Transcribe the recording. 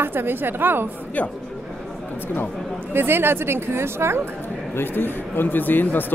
Ach, da bin ich ja drauf. Ja, ganz genau. Wir sehen also den Kühlschrank. Richtig. Und wir sehen, was